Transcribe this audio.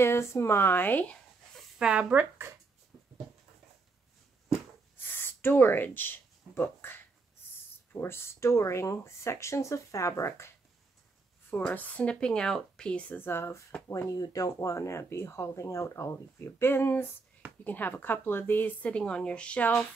Is my fabric storage book for storing sections of fabric for snipping out pieces of when you don't want to be hauling out all of your bins. You can have a couple of these sitting on your shelf.